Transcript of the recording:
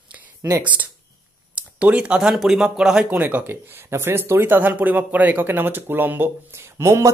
Next, তড়িৎ আধান পরিমাপ করা হয় কোন এককে? না ফ্রেন্ডস, তড়িৎ আধান পরিমাপ করার এককের নাম হচ্ছে কুলম্ব। মোমবাতি।